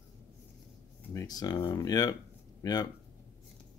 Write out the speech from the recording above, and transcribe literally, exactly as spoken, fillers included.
Make some, yep, yep.